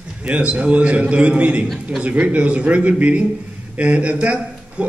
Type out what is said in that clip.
Yes, that was a good meeting. It was a very good meeting. And at that